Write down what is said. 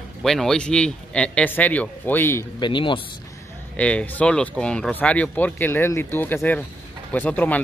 Bueno, hoy sí, es serio. Hoy venimos solos con Rosario porque Leslie tuvo que hacer pues otro mandado.